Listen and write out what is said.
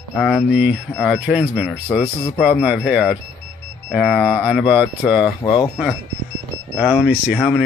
On the transmitter. So this is a problem I've had on about, let me see, how many